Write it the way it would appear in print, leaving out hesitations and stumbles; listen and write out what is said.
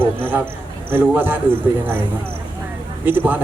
ผมนะครับ ไม่รู้ว่าท่านอื่นเป็นยังไงนะ วิทยา